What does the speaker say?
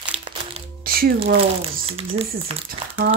Two rolls. This is a ton.